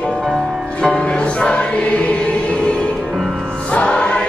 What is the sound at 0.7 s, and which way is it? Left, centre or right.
Music, centre.